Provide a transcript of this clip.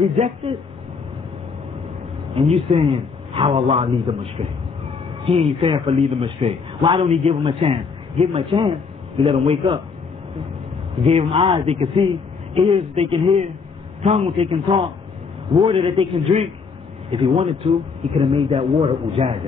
Rejected? And you saying, how Allah lead them astray? He ain't fair for lead them astray. Why don't he give them a chance? Give them a chance, he let them wake up. He gave them eyes they can see, ears they can hear, tongue they can talk, water that they can drink. If he wanted to, he could have made that water ujaja.